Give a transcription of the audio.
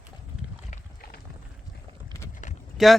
Gel.